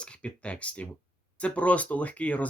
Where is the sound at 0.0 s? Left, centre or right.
Left.